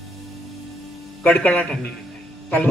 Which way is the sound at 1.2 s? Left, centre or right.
Left.